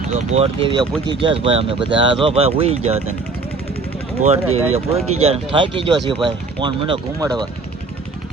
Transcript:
જો બોર દેવીએ પૂગી ગયા છે ભાઈ અમે બધા. આ જો ભાઈ હુઈ ગયા હતા. બોર દેવીએ પૂગી ગયા, થાકી ગયો છે ભાઈ. ફોન મને ઘુમાડવા.